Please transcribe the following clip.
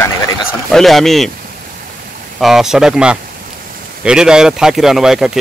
जाने गरेका छन्। अहिले हामी सडकमा हिँडिरहेर थाकिरहनुभएका।